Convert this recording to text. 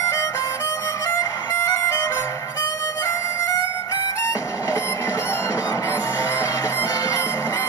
(no speech)